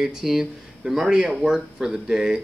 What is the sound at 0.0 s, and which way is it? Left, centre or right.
Speech, centre.